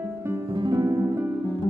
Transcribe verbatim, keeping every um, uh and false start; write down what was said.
(no speech)